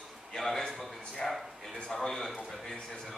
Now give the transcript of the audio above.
y a la vez potenciar el desarrollo de competencias en